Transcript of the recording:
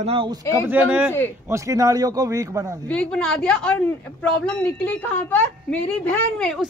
ना उस कब्जे ने उसकी नाड़ियों को वीक बना दिया, वीक बना दिया। और प्रॉब्लम निकली कहाँ पर? मेरी बहन में। उस।